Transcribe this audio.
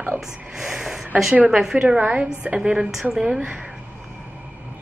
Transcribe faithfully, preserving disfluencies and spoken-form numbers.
I'll show you when my food arrives, and then until then.